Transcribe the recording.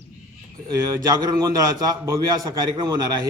जागरण गोंधळाचा भव्य असा कार्यक्रम होणार आहे.